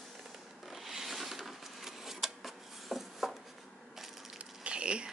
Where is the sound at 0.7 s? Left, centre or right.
Centre.